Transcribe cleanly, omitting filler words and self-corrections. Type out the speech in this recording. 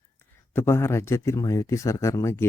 तर पहा, राज्यातील महायुती सरकारनं.